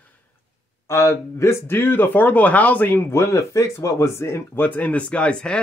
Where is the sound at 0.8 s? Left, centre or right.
Left.